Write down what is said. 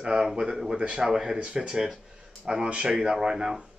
Where the shower head is fitted, and I'll show you that right now.